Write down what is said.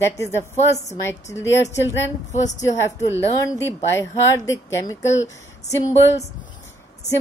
That is the first, my dear children, first you have to learn the by heart the chemical symbols.